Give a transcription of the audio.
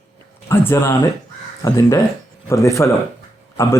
അജറാണ് അതിന്റെ പ്രതിഫലം.